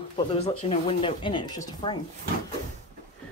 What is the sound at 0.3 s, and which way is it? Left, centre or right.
Speech, centre.